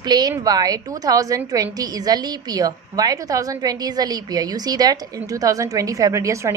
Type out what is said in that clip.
Explain why 2020 is a leap year. Why 2020 is a leap year? You see that in 2020 February is